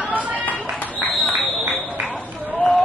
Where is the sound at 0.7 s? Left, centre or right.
Left.